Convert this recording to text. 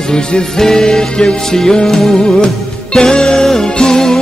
Dizer que eu te amo tanto.